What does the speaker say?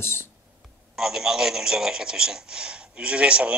Müəllim, Allah elmimizə bərəkət versin. Üzr hesab.